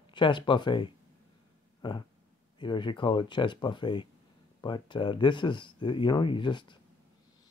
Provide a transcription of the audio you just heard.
Chess buffet. Maybe I should call it chess buffet. But this is, you know, you just.